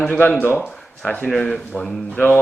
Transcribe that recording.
주간도 자신을 먼저